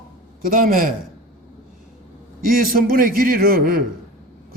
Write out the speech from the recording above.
그 다음에 이 선분의 길이를.